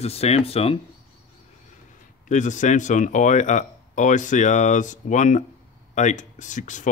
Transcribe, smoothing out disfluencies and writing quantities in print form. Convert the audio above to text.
Are Samsung. These are Samsung ICRs 1865.